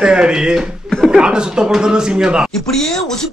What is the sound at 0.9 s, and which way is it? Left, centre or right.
Chuckle, left.